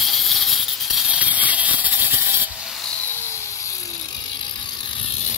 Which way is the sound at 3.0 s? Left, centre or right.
Left.